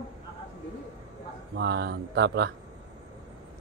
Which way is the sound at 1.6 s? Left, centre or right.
Right.